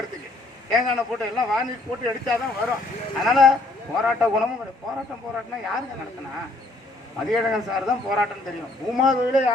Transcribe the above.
தேங்காய் எண்ணெய் போட்டு எல்லாம் வார்னிஷ் போட்டு அடித்தாதான் வரும். அதனால் போராட்ட குணமும் கிடையாது. போராட்டம்னா யாருங்க நடத்தினா? மதியழகன் சார் தான் போராட்டம் தெரியும். பூமாதேவியில.